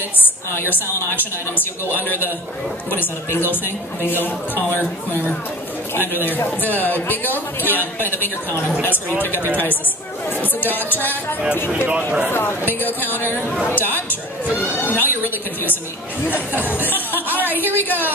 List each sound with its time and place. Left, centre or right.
2.9 s a man's voice: left
10.9 s a man's voice: left
14.8 s a sound: left
16.8 s a man's voice: left
17.5 s a woman's voice: right
17.7 s a man's voice: left